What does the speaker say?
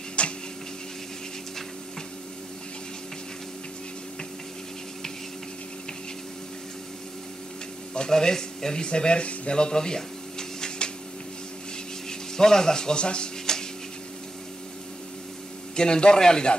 Otra vez el iceberg del otro día. Todas las cosas tienen dos realidades.